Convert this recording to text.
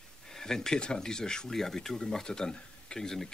Wenn Petra an dieser Schule ihr Abitur gemacht hat, dann kriegen Sie eine